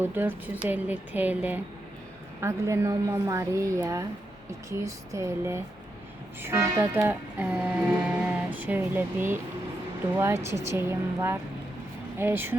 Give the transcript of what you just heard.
450 TL. Aglaonema Maria 200 TL. Şurada da şöyle bir duvar çiçeğim var. Şunu